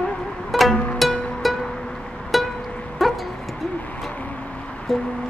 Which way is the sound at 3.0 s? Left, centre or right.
Centre.